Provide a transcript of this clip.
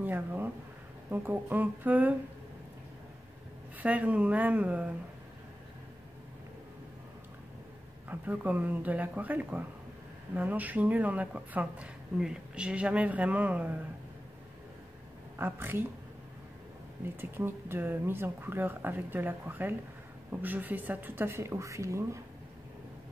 Avant. Donc on peut faire nous-mêmes un peu comme de l'aquarelle, quoi. Maintenant je suis nulle en aquarelle, enfin nulle, j'ai jamais vraiment appris les techniques de mise en couleur avec de l'aquarelle, donc je fais ça tout à fait au feeling.